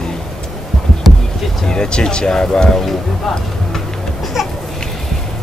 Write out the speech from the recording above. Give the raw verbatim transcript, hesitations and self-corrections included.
Era ki ekyabaawo?